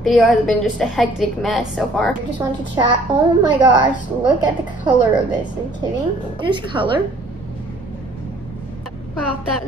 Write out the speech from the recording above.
Video has been just a hectic mess so far. I just want to chat. Oh my gosh, look at the color of this. Are you kidding? This color. Wow, that